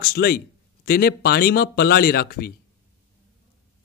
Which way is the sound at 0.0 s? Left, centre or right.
Left.